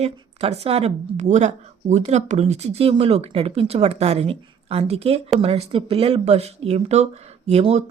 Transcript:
కడసార బూర ఊదినప్పుడు నిత్యజీవములోకి నడిపించబడతారని. అందుకే మరణిస్తే పిల్లల భవిష్యత్తు ఏమిటో ఏమవుతుందో.